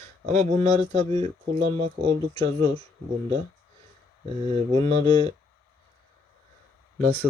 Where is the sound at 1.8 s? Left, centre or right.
Centre.